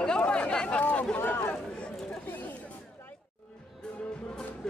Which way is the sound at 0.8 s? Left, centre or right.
Left.